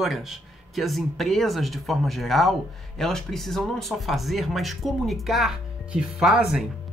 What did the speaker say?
Que as empresas, de forma geral, elas precisam não só fazer, mas comunicar que fazem.